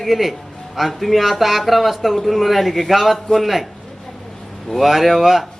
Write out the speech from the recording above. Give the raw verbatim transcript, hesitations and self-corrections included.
गेले आणि तुम्ही आता अकरा वाजता उठून म्हणाले की गावात कोण नाही. वा रे वा.